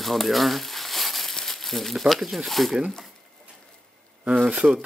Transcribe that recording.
How they are. The packaging is pretty good. So